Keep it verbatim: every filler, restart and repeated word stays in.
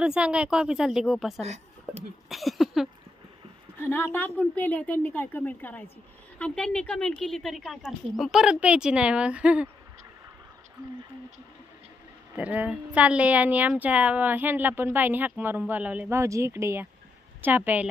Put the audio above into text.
सांगाय कॉफी चालते का उपासाला? आणि आता आपण पेले, त्यांनी काय कमेंट करायची? आणि त्यांनी कमेंट केली तरी काय करते? मग परत प्यायची नाही मग. तर चाललंय. आणि आमच्या ह्यांना पण बाईने हाक मारून बोलावले, भाऊजी इकडे या चहा प्यायला.